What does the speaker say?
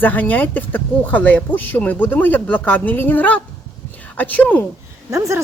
Заганяєте в таку халепу, що ми будемо як блокадний Ленінград. А чому? Нам зараз